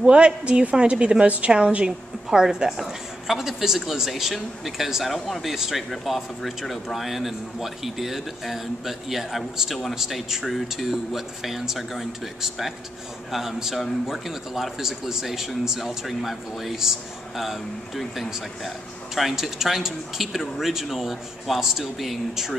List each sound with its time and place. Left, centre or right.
0.0 s a woman's voice: right
1.9 s a woman's voice: centre